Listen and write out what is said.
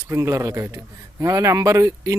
സ്പ്രിംഗ്ലറൊക്കെ പറ്റും. നിങ്ങളെ നമ്പർ ഈ.